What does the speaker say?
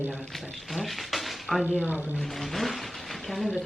Arkadaşlar. Ali'ye aldım yine onu. Kendim de.